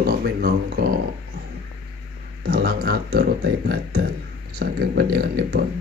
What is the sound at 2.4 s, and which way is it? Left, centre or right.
Speech, right.